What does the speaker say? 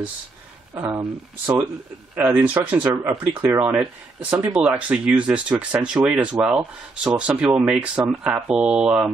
The instructions are pretty clear on it. Some people actually use this to accentuate as well. So if some people make some apple